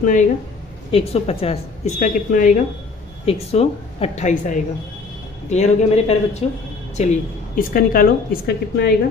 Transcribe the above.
कितना आएगा? 150। इसका कितना आएगा? 128 आएगा। क्लियर हो गया मेरे प्यारे बच्चों? चलिए इसका निकालो, इसका कितना आएगा?